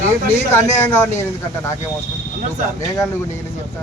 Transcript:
నీకు అన్యాయం కావాలి నేను ఎందుకంటే నాకేం అవసరం? నువ్వు అన్యాయంగా నువ్వు నేను చెప్తా.